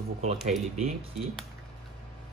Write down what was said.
Vou colocar ele bem aqui.